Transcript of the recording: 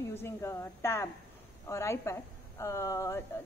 Using a tab or iPad.